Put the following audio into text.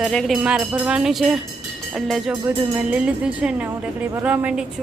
રેગડી મારે ભરવાની છે, એટલે જો બધું મેં લઈ લીધું છે ને હું રેગડી ભરવા માંડી છું.